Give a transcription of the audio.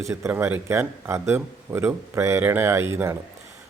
ചിത്രം വരയ്ക്കാൻ അതും ഒരു പ്രേരണയായി എന്നാണ്.